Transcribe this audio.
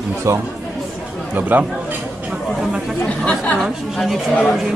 I co? Dobra? Makówka ma taką ostrość, że nie czuję już jej.